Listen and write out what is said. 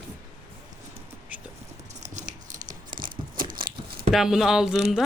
İşte ben bunu aldığımda.